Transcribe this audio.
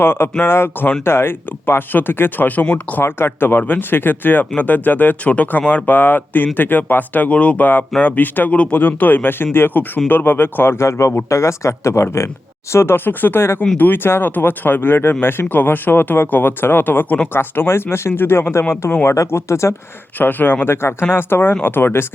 আপনারা ঘন্টায় 500 থেকে 600 মুঠ খড় কাটতে পারবেন। সেক্ষেত্রে আপনাদের যাদের ছোট খামার বা 3 থেকে 5টা গরু বা আপনারা 20টা গরু পর্যন্ত এই মেশিন দিয়ে খুব সুন্দরভাবে খড় ঘাস বা ভুট্টা গাছ কাটতে পারবেন। সো দর্শক শ্রোতা, এরকম 2, 4 অথবা 6 ব্লেডের মেশিন কভার সহ অথবা কভার ছাড়া অথবা কোনো কাস্টমাইজ মেশিন যদি আমাদের মাধ্যমে অর্ডার করতে চান, সরাসরি আমাদের কারখানায় আসতে পারেন অথবা।